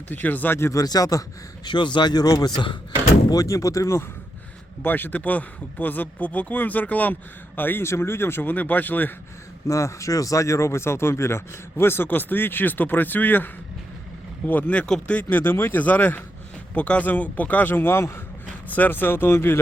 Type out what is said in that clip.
Через задні дверцята, що ззаді робиться. Бо однім потрібно бачити по боковим зеркалам, а іншим людям, щоб вони бачили, що ззаді робиться автомобіля. Високо стоїть, чисто працює, от, не коптить, не димить. І зараз покажемо вам серце автомобіля.